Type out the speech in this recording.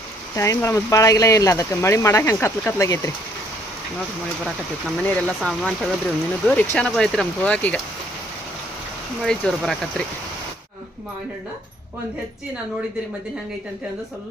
Time ಮತ್ತು ಭಾಳ ಆಗಿಲ್ಲ ಇಲ್ಲ. ಅದಕ್ಕೆ ಮಳೆ ಮಾಡಕ್ಕೆ ಹೆಂಗೆ ಕತ್ಲು ಕತ್ಲಾಗೈತ್ರಿ ನೋಡ್ರಿ. ಮಳೆ ಬರಾಕತ್ತೈತಿ. ನಮ್ಮ ಮನೆಯವರೆಲ್ಲ ಸಾಮಾನು ತೆಗೆದ್ರಿ ಮೀನದು. ರಿಕ್ಷಾನ ಬೈತ್ರಿ ನಮ್ಗೆ ಹೋಗಾಕೀಗ. ಮಳೆ ಜೋರು ಬರಾಕತ್ರಿ. ಮಾವಿನ ಹಣ್ಣು ಒಂದು ಹೆಚ್ಚಿ ನಾನು ನೋಡಿದ್ರಿ ಮಧ್ಯಾಹ್ನ ಹೆಂಗೈತೆ ಅಂತ ಅಂದು ಸ್ವಲ್ಪ.